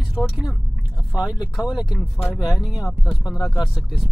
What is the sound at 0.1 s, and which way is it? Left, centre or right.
Speech, centre.